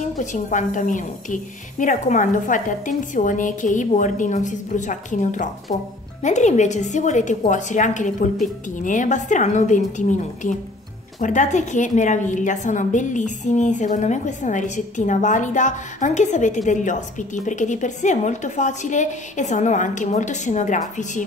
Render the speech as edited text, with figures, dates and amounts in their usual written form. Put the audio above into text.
45-50 minuti. Mi raccomando, fate attenzione che i bordi non si sbruciacchino troppo. Mentre invece se volete cuocere anche le polpettine basteranno 20 minuti. Guardate che meraviglia, sono bellissimi, secondo me questa è una ricettina valida anche se avete degli ospiti, perché di per sé è molto facile e sono anche molto scenografici.